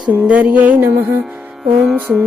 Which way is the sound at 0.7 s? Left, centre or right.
Right.